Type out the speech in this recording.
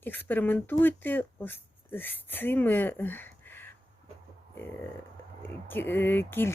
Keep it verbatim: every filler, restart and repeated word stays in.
Експериментуйте з цими кількістю.